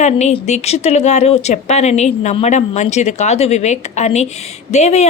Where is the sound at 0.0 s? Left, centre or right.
Left.